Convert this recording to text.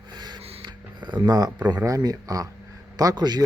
На програмі А. Також є.